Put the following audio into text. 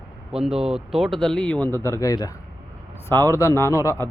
ಒಂದು ತೋಟದಲ್ಲಿ ಈ ಒಂದು ದರ್ಗಾ ಇದೆ. 1400.